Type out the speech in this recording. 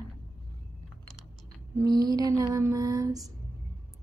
Mira nada más.